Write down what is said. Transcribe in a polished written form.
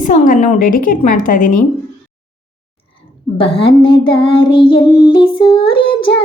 ಸಾಂಗನ್ನು dedicate ಮಾಡ್ತಾ ಇದ್ದೀನಿ. ಬಾನದಾರಿಯಲ್ಲಿ ಸೂರ್ಯ.